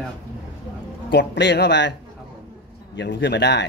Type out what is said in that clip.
กดเปรี้ยงเข้าไป ครับผม ยังลุกขึ้นมาได้